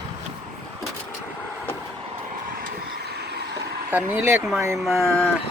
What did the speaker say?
คันนี้เลขไมล์มา